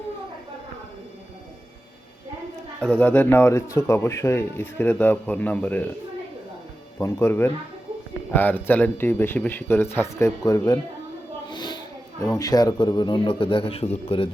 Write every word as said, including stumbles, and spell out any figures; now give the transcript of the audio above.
আচ্ছা, যাদের নেওয়ার ইচ্ছুক অবশ্যই স্ক্রিনে দেওয়া ফোন নাম্বারে ফোন করবেন, আর চ্যানেলটি বেশি বেশি করে সাবস্ক্রাইব করবেন এবং শেয়ার করবেন, অন্যকে দেখার সুযোগ করে।